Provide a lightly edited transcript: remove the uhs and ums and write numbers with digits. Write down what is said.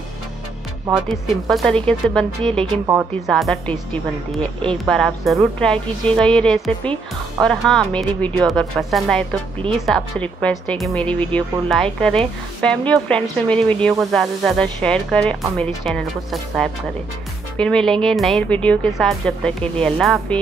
बहुत ही सिंपल तरीके से बनती है लेकिन बहुत ही ज़्यादा टेस्टी बनती है। एक बार आप ज़रूर ट्राई कीजिएगा ये रेसिपी। और हाँ, मेरी वीडियो अगर पसंद आए तो प्लीज़ आपसे रिक्वेस्ट है कि मेरी वीडियो को लाइक करें, फैमिली और फ्रेंड्स में मेरी वीडियो को ज़्यादा से ज़्यादा शेयर करें और मेरे चैनल को सब्सक्राइब करें। फिर मिलेंगे नई वीडियो के साथ, जब तक के लिए अल्लाह हाफिज़।